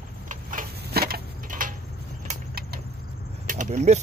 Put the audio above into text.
I've been missing.